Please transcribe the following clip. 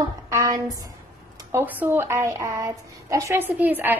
And also I add, this recipe is